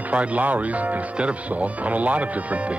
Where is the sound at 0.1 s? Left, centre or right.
Right.